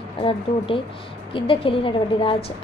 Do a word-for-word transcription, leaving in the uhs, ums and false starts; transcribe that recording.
అని అంటూ ఉంటే కిందకి వెళ్ళినటువంటి రాజ్.